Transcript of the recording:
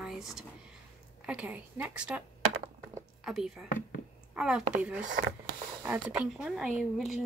Okay, next up, a beaver. I love beavers. It's a pink one. I originally